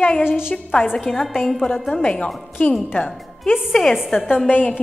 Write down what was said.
E aí a gente faz aqui na têmpora também, ó, quinta. E sexta também aqui.